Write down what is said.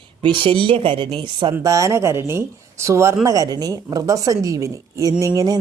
വിശല്യകരണി, സന്താനകരണി, സുവർണകരണി, മൃതസഞ്ജീവനി എന്നിങ്ങനെ